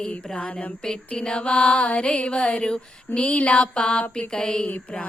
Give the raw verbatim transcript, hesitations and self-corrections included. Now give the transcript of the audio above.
ప్రాణం పెట్టిన వారెవరు? నీలా పాపికై ప్రాణం.